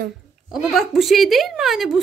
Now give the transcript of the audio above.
Ama bak bu şey değil mi hani bu?